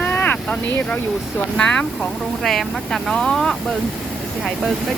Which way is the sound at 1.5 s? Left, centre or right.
Centre.